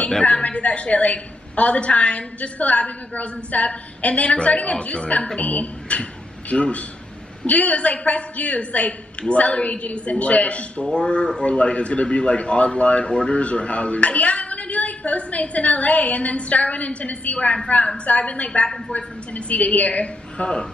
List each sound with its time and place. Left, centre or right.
0.2 s a woman's voice: left
5.4 s a woman's voice: left
7.4 s a woman's voice: left
10.8 s a man's voice: left
18.9 s a woman's voice: left